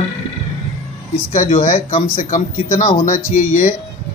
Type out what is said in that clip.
इसका जो है कम से कम कितना होना चाहिए ये।